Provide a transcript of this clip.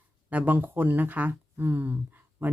แต่บางคนนะคะ วัน